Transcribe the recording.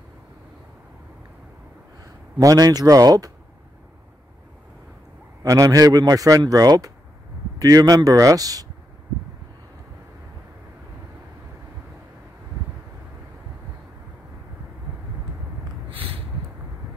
My name's Rob, and I'm here with my friend Rob. Do you remember us?